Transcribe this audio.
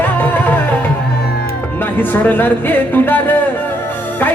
नाही सोडणार ते तुला र.